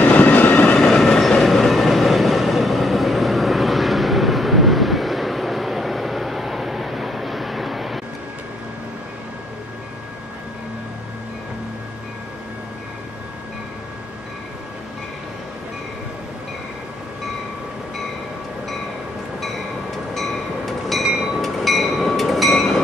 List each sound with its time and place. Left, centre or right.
0.0 s train: left
0.7 s train: centre
20.2 s train: centre